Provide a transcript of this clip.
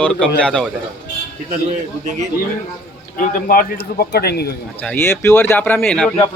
और कम ज़्यादा हो जाएगा। कितना दूध देंगे? एक टाइम 8 लीटर तो पक्का देंगे। अच्छा, ये प्योर जाफरा में है ना अपना?